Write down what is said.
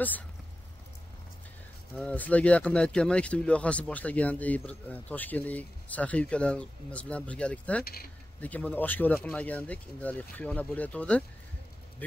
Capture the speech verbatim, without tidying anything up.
Sizlarga yaqinda aytganman, ikkita uy loyihasi boshlagandik bir toshkentlik saxiy ukalarimiz bilan birgalikda, lekin buni oshkora qilmagandik, endi haligi xufiyona bo'layotgandi.